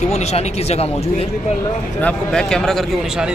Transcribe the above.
कि वो निशानी किस जगह मौजूद है। मैं आपको बैक कैमरा करके वो निशानी।